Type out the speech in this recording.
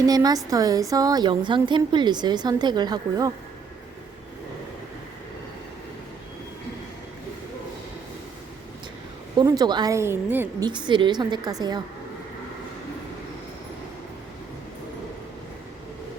키네마스터에서 영상 템플릿을 선택을 하고요. 오른쪽 아래에 있는 믹스를 선택하세요.